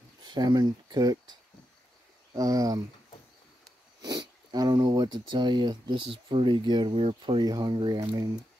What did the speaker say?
Salmon cooked. I don't know what to tell you. This is pretty good. We were pretty hungry. I mean,